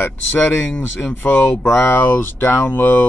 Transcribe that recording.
Settings, info, browse, download.